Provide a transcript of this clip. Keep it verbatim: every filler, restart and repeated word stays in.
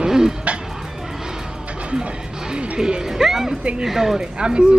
A mis seguidores, a mis